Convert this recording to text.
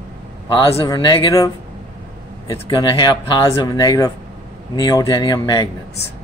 Positive or negative, it's going to have positive and negative neodymium magnets.